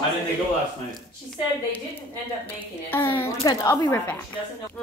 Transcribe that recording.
How did they go last night? She said they didn't end up making it. So Guys, I'll be right back. She doesn't know.